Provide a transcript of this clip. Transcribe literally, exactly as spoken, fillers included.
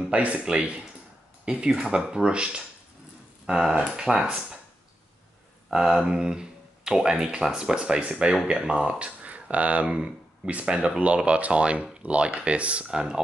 Basically, if you have a brushed uh, clasp, um, or any clasp, let's face it, they all get marked. Um, we spend a lot of our time like this, and